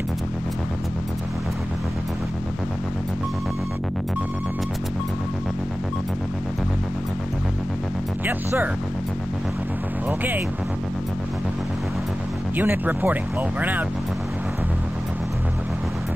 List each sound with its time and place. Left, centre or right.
10.0 s music: right
12.5 s speech: right